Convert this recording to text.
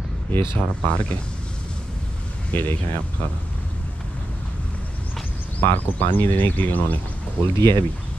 ये सारा पार्क है, ये देख रहे हैं आप, सारा पार्क को पानी देने के लिए उन्होंने खोल दिया है अभी।